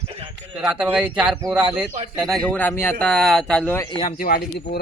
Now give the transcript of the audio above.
तर आता बघा, ही चार पोरं आलेत, त्यांना घेऊन आम्ही आता चाललोय. ही आमची वाडीतली पोरं.